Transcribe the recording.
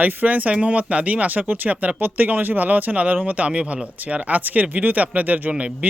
Hi friends, আমি মোহাম্মদ নাদিম। আশা করছি আপনারা প্রত্যেকে অনেক ভালো আছেন। আল্লাহর রহমতে আমিও ভালো আছি। আর আজকের ভিডিওতে আপনাদের জন্য